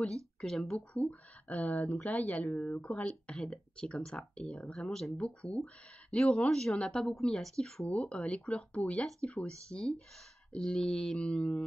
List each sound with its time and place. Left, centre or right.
0.0 s speech: centre
0.7 s speech: left
7.9 s speech: centre